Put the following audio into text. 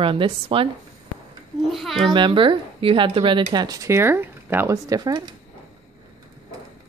On this one. Remember, you had the red attached here. That was different.